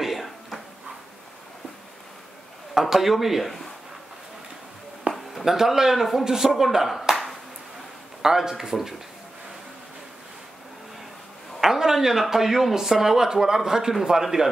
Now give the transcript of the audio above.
Al-qayyumiyya. Nanti Allah yani foncu sorogondana. A ci ki foncu di. An ga na ɲaana qayyumu samawati wal ard, hakkilun faaren diga.